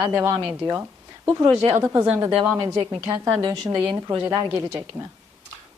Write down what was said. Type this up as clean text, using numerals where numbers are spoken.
Devam ediyor. Bu proje Adapazarı'nda devam edecek mi? Kentsel dönüşümde yeni projeler gelecek mi?